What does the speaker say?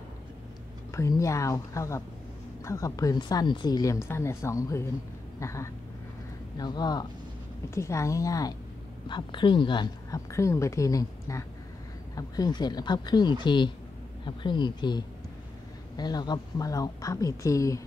ผืนยาวเท่ากับผืนสั้นสี่เหลี่ยมสั้นเนี่ยสองผืนนะคะ แล้วก็ วิธีการง่ายๆ พับครึ่งก่อน พับครึ่งไปทีหนึ่งนะ พับครึ่งเสร็จแล้วพับครึ่งอีกที พับครึ่งอีกที แล้วเราก็มาลองพับอีกที